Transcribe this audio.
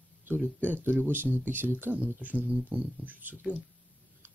То ли 5, то ли 8 мегапикселей камера, точно уже не помню, там что-то смотрел.